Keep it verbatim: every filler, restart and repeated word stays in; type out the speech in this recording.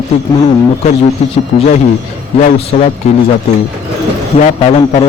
प्रतीक म्हणून मकर ज्योतीची पूजाही या उत्सवात केली जाते. या पावन पर्व.